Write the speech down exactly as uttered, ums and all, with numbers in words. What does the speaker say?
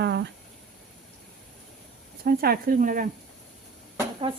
ช้อนชาครึ่งแล้วกัน แล้วก็